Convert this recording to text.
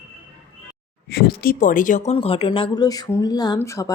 সত্যি পরে যখন ঘটনাগুলো শুনলাম সবার।